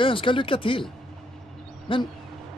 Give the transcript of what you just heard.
Jag önskar lycka till. Men.